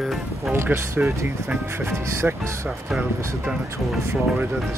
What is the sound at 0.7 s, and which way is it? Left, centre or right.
Speech, right.